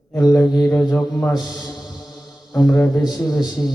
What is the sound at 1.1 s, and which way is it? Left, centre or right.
Speech, centre.